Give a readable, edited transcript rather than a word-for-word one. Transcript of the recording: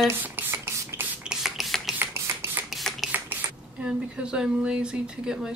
And because I'm lazy to get my